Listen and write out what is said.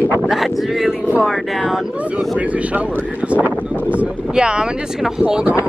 That's really far down. Do a crazy shower. You're just hanging on this side. Yeah, I'm just going to hold on.